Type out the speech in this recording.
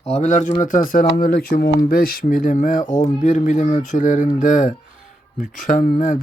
Abiler cümleten selamünaleyküm. 15 milime 11 milim ölçülerinde mükemmel.